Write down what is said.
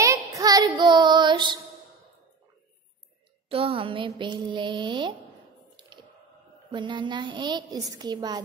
खरगोश। तो हमें पहले बनाना है, इसके बाद।